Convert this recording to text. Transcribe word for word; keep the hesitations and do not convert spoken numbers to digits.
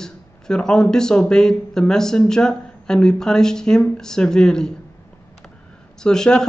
Fir'aun disobeyed the messenger and we punished him severely. So Shaykh.